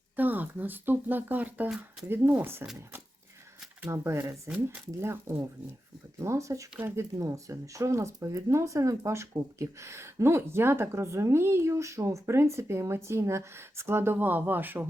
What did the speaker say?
Так, наступна карта — відносини на березень для овнів. Будь ласочка, відносини. Що в нас по відносинам? Паж кубків. Ну, я так розумію, що, в принципі, емоційна складова вашого